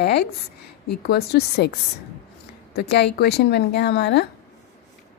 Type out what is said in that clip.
Eggs equals to 6। तो क्या equation बन गया हमारा?